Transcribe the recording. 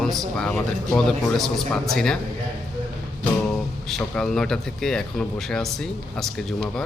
বা আমাদের কলের কোনো রেসপন্স পাচ্ছি না। তো সকাল 9টা থেকে এখনও বসে আছি। আজকে জুমাবার।